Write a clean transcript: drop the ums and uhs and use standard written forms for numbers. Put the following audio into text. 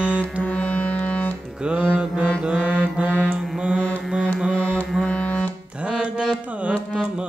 तू. ग ग ग ग म म म म ध ध प प म.